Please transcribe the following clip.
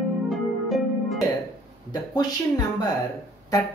Here, the question number